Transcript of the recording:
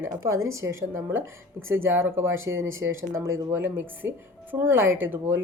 അപ്പോൾ അതിന് ശേഷം നമ്മൾ മിക്സി ജാറൊക്കെ വാഷ് ചെയ്തതിന് ശേഷം നമ്മൾ ഇതുപോലെ മിക്സി ഫുള്ളായിട്ട് ഇതുപോലെ.